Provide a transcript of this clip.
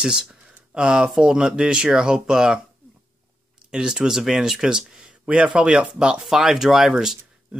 Folding up this year. I hope it is to his advantage, because we have probably about 5 drivers.